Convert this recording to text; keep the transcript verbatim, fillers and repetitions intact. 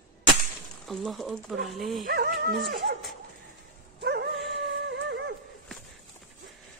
الله أكبر عليك، نزلت.